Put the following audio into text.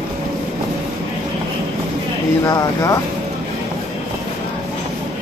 Inaga.